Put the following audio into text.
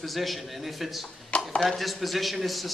Disposition, and if that disposition is